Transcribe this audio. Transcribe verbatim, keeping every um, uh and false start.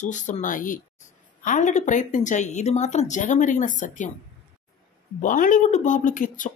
చూస్తున్నాయి. ఆల్రెడీ ప్రయత్నించాయి. ఇది మాత్రం జగమెరిగిన సత్యం. బాలీవుడ్ బాబులకి.